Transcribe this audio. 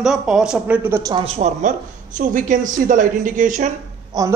The power supply to the transformer, so we can see the light indication on the